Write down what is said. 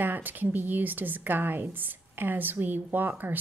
That can be used as guides as we walk our